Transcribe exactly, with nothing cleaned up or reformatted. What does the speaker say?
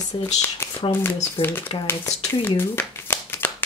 Message from your spirit guides to you.